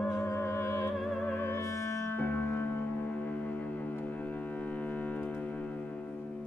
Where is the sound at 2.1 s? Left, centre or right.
Left.